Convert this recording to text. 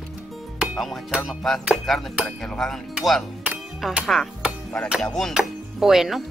Vamos a echar unos pedazos de carne para que los hagan licuados. Ajá. Para que abunde. Bueno.